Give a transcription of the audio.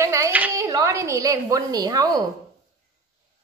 จังไหน รอได้นี่ เลขบนนี่เฮา